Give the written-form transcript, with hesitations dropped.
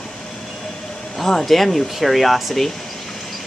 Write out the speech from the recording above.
Oh, damn you, curiosity.